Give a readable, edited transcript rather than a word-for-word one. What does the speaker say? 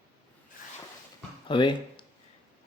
હવે.